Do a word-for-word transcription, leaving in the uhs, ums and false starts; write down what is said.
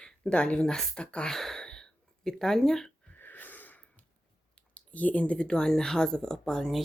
Далі в нас така вітальня. Є індивідуальне газове опалення.